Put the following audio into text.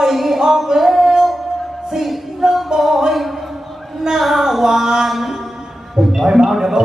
ออกแล้ว สิน้องบอย หน้าหวาน ร้อยเบาเดี๋ยว